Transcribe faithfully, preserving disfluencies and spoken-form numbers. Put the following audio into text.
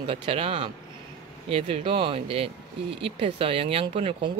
것처럼 얘들도 이제 이 잎에서 영양분을 공급.